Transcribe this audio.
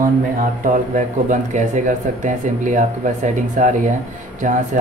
में आप टॉकबैक को बंद कैसे कर सकते हैं, सिंपली आपके पास सेटिंग्स आ रही है जहाँ से।